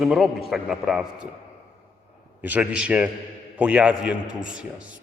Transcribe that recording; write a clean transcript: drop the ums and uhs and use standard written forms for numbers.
Robić tak naprawdę, jeżeli się pojawi entuzjazm.